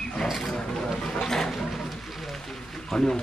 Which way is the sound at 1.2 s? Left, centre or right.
Centre.